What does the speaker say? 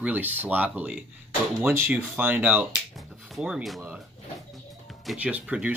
Really sloppily. But once you find out the formula, it just produces.